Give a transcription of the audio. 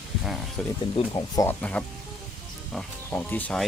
ส่วนนี้เป็นรุ่นของ Ford นะครับ ของที่ใช้